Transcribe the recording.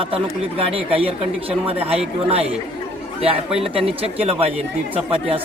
वातानुकूलित गाडी आहे का, एअर कंडिशनमध्ये आहे किंवा नाही, त्या पहिलं त्यांनी चेक केलं पाहिजे. ती चपाती.